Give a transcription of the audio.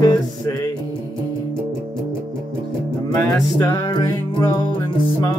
Sea, a mastering role in small.